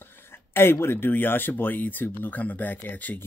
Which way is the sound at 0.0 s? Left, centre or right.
Left.